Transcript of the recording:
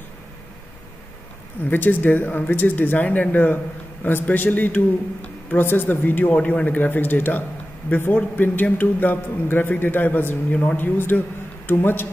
which is designed and especially to process the video, audio and graphics data. Before Pentium 2, the graphic data was not used too much.